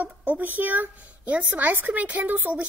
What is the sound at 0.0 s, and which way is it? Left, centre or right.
A woman's voice, right.